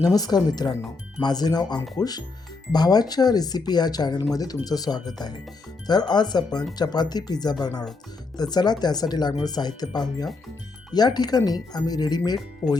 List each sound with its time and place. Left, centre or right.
0.0 s speech: left
4.4 s speech: left
8.4 s speech: left
12.6 s speech: left